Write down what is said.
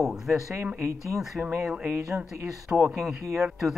The same 18th female agent is talking here to